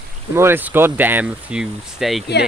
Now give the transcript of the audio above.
More or less goddamn if you stay connected.